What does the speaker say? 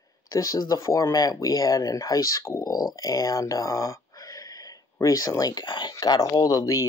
This is the format we had in high school, and recently got a hold of these.